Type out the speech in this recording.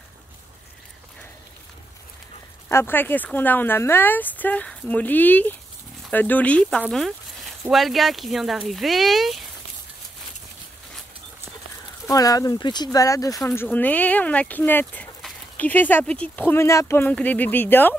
Après, qu'est-ce qu'on a? On a Must, Molly, Dolly, pardon, Walga qui vient d'arriver. Voilà, donc petite balade de fin de journée. On a Kinette qui fait sa petite promenade pendant que les bébés dorment.